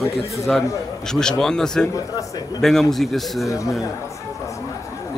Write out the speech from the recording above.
Jetzt zu sagen, ich möchte woanders hin. Banger Musik ist eine.